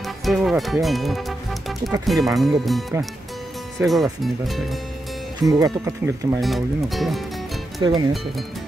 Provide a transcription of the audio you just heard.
새거 같아요. 뭐 똑같은 게 많은 거 보니까 새거 같습니다. 새거. 중고가 똑같은 게 이렇게 많이 나올 리는 없고요. 새 거네요, 새 거.